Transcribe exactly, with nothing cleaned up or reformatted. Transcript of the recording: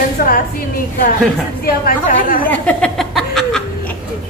Serasi nih, Kak, setiap acara. Iya.